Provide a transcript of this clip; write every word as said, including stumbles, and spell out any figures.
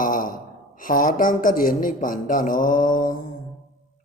หาตั้งกัดเย็นนิพพานดานอ။